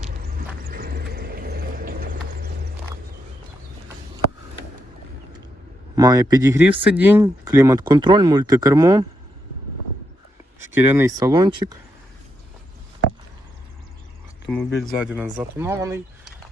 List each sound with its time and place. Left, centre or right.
0.0 s vehicle: right
6.0 s speech: centre
10.6 s speech: centre
14.4 s speech: centre